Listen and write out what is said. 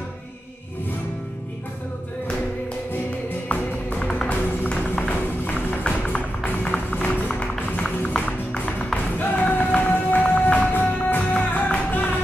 Y cántalo usted.